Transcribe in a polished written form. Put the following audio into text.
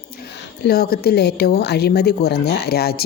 ലോകത്തിൽ ഏറ്റവും അഴിമതി കുറഞ്ഞ രാജ്യം?